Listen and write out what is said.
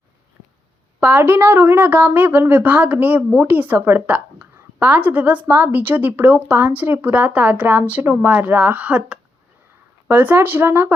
પારડીના રોહિણા ગામે વન વિભાગને મોટી સફળતા. 5 દિવસમાં બીજો દીપડો પાંજરે પુરાતા ગ્રામજનોમાં રાહત. વલસાડ જિલ્લાના